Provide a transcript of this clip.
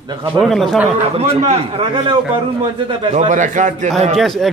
Bol kan la sama. Mon ma ragale o parun mon jeta. Do barakat. I guess.